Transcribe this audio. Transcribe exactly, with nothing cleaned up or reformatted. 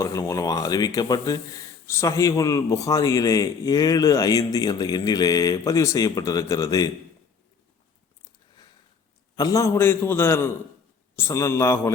அவர்கள் மூலமாக அறிவிக்கப்பட்டு சஹீஹுல் புகாரியிலே ஏழு ஐந்து என்ற எண்ணிலே பதிவு செய்யப்பட்டிருக்கிறது. அல்லாஹுடைய தூதர் ஸல்லல்லாஹு.